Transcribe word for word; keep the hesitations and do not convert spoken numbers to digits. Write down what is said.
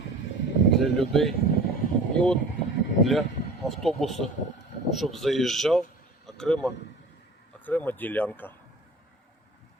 Для людей. І от для автобуса, щоб заїжджав, окрема, окрема ділянка.